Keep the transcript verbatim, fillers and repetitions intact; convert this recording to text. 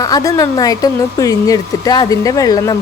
അത് നന്നായിട്ടൊന്ന് പിഴിഞ്ഞെടുത്തിട്ട് അതിന്റെ വെള്ളം നമുക്ക്.